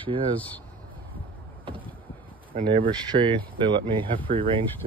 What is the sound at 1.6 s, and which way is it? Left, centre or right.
Vehicle, right.